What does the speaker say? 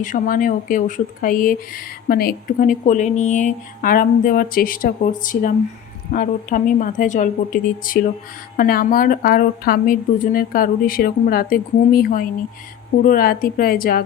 সমানে ওকে ওষুধ খাইয়ে মানে একটুখানি কোলে নিয়ে আরাম দেওয়ার চেষ্টা করছিলাম। আর ওর ঠাম্মি মাথায় জলপট্টি দিচ্ছিল। মানে আমার আর ওর ঠাম্মির দুজনের কারুরই সেরকম রাতে ঘুমই হয়নি, পুরো রাতই প্রায় জাগ।